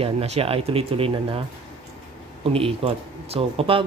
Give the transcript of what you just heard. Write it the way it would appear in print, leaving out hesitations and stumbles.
Na siya ay tuloy-tuloy na umiikot. So, kapag